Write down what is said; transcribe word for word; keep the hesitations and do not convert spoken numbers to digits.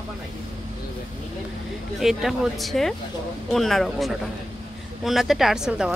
এটা হচ্ছে ওড়নার অংশটা, ওড়নাতে টার্সেল দেওয়া।